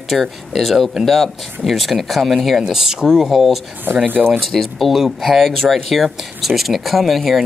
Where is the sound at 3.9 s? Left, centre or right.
Right.